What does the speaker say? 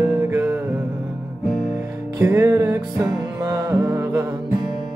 Керексің маған.